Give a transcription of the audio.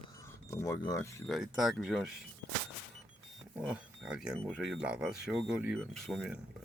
To mogę na chwilę i tak wziąć. No, ja wiem, może i dla was się ogoliłem w sumie.